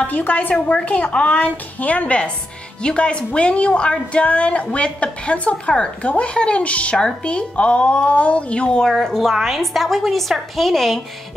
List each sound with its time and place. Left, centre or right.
0.0 s a woman's voice: left; by 8.9 s centre
8.9 s a woman's voice: centre